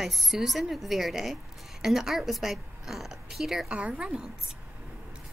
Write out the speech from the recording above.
By Susan Verde, and the art was by Peter R. Reynolds.